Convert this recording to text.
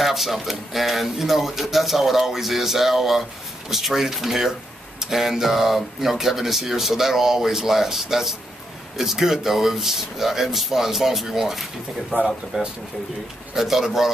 Have something. And, you know, that's how it always is. Al was traded from here, and, you know, Kevin is here, so that'll always last. It's good, though. It was fun as long as we won. Do you think it brought out the best in KG? I thought it brought